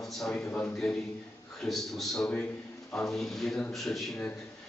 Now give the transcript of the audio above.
W całej Ewangelii Chrystusowej ani jeden przecinek.